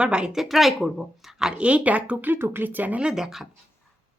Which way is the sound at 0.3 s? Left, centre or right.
Centre.